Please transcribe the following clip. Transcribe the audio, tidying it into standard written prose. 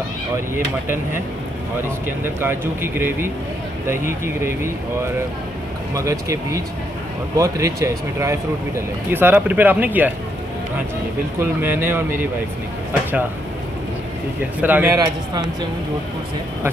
और ये मटन है और इसके अंदर काजू की ग्रेवी, दही की ग्रेवी और मगज के बीज, और बहुत रिच है, इसमें ड्राई फ्रूट भी डले हैं। ये सारा प्रिपेयर आपने किया है? हाँ जी, ये बिल्कुल मैंने और मेरी वाइफ ने किया। अच्छा ठीक है सर। आगे। मैं राजस्थान से हूँ, जोधपुर से।